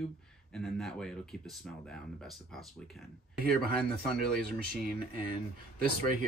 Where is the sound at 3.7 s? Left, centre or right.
Right.